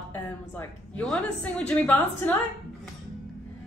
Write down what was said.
And was like, you want to sing with Jimmy Barnes tonight?